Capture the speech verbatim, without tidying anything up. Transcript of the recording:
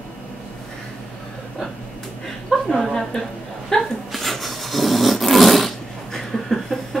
Nothing really happened. Nothing.